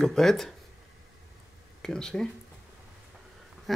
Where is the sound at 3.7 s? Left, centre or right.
Centre.